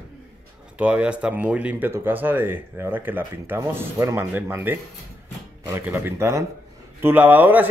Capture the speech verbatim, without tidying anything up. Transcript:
Todavía está muy limpia tu casa de, de ahora que la pintamos. Bueno, mandé, mandé para que la pintaran. Tu lavadora.